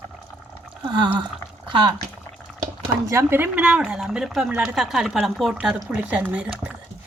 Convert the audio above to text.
காணும். கொஞ்சம் விரும்பினா விடலாம், விருப்பம் இல்லாட்டி தக்காளி பழம் போட்டு அது புளித்தன்மை இருக்குது.